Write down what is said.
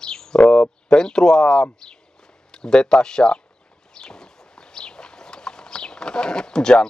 Pentru a detașa geanta.